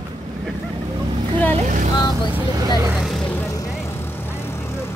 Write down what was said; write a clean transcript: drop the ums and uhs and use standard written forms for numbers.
कुराले? अँ, भैँसीले कुराले भन्छ।